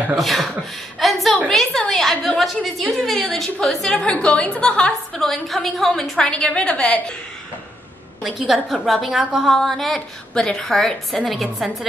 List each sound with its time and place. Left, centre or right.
0.1 s a woman's voice: centre
0.9 s a sound: centre
2.4 s a woman's voice: centre
3.9 s a woman's voice: left
5.2 s a woman's voice: centre
6.1 s a woman's voice: centre
8.2 s a woman's voice: centre